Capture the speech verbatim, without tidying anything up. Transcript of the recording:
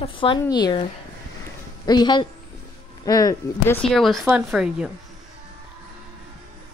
A fun year. Or you had, uh, this year was fun for you.